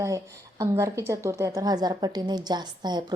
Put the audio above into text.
आहे. अंगारकी चतुर्थी आहे तर हजार पटीने जास्त आहे.